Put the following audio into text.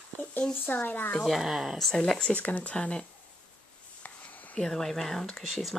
Inside out. Yeah, so Lexi's going to turn it the other way round because she's